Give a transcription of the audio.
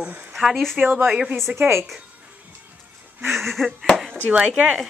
How do you feel about your piece of cake? Do you like it?